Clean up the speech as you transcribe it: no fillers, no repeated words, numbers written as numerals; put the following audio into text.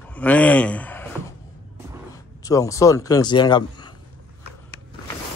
นี่ ช่วงโซนเครื่องเสียงครับ